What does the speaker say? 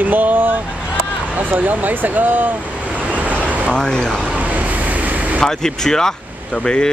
喎，阿 Sir 有米食啊！哎呀，太貼住啦，就俾。